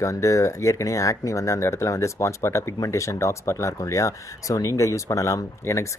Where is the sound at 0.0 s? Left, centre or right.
Left.